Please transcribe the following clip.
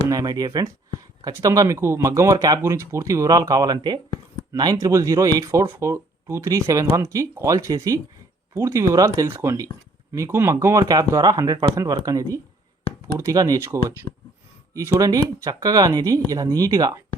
ఉన్నాయి my dear friends. ఖచ్చితంగా మీకు మగ్గం వర్క్ యాప్ గురించి పూర్తి వివరాలు కావాలంటే 9000844237 1కి కాల్ చేసి పూర్తి వివరాలు తెలుసుకోండి. మీకు మగ్గం వర్క్ యాప్ ద్వారా 100% వర్క్ అనేది పూర్తిగా నేర్చుకోవచ్చు. ఈ చూడండి, చక్కగా అనేది ఇలా నీట్గా.